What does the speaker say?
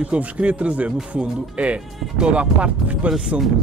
E o que eu vos queria trazer, no fundo, é toda a parte de preparação do